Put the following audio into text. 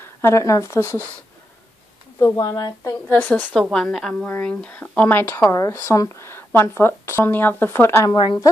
I don't know if this is the one. I think this is the one that I'm wearing on my toes on one foot. On the other foot I'm wearing